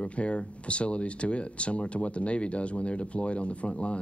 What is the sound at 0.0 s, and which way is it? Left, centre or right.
Speech, left.